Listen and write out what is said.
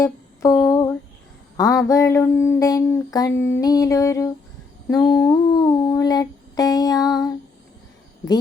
പ്പോൾ അവളുണ്ടെൻ കണ്ണിലൊരു നൂലട്ടയാൽ.